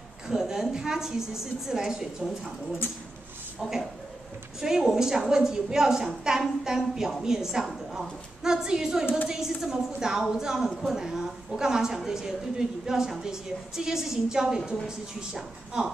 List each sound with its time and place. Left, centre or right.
0.3 s a woman's voice: centre
4.6 s a woman's voice: centre